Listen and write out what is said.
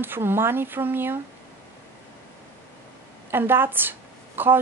For money from you, and that's caused.